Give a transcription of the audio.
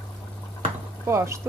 Po ashtu.